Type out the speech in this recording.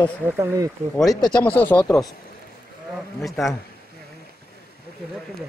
Ya están listos. Ahorita echamos esos otros. Ahí está.